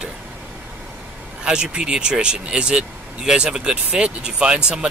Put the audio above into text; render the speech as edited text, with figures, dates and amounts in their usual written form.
How's your pediatrician? Is it, you guys have a good fit? Did you find somebody?